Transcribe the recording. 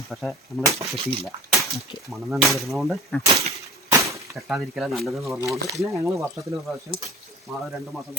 പക്ഷേ നമ്മൾ കെട്ടിയില്ല. മണം തന്നെ വരുന്നതുകൊണ്ട് കെട്ടാതിരിക്കല നല്ലതെന്ന് പറഞ്ഞുകൊണ്ട്. പിന്നെ ഞങ്ങൾ വർഷത്തിലൊരു പ്രാവശ്യം 2 മാസം.